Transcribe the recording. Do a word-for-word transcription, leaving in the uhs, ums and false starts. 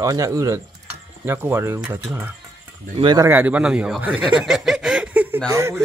Nya ư rồi nya cô bảo được ta chứ hả? Mấy ta gà đi bắt năm hiểu. Nào.